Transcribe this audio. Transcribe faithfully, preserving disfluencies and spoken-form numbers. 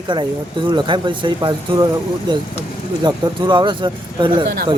કરાવી તો થોડું લખાય, પછી સહી પાછું થોડું ડૉક્ટર થોડું આવડે છે તો એટલે.